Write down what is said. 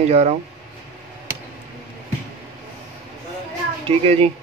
जा रहा हूँ, ठीक है जी।